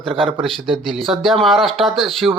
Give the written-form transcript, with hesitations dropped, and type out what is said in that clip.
पत्रकार परिषदेत दिली. सध्या महाराष्ट्रात शिव.